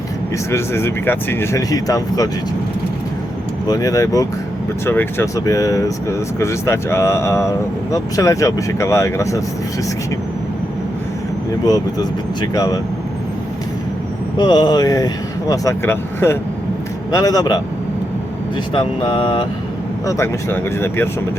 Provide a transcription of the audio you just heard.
I skorzystać z ubikacji, niżeli tam wchodzić. Bo nie daj Bóg, by człowiek chciał sobie skorzystać, a no przeleciałby się kawałek razem z tym wszystkim. Nie byłoby to zbyt ciekawe. Ojej, masakra. No ale dobra. Gdzieś tam na, no tak myślę, na godzinę pierwszą będziemy.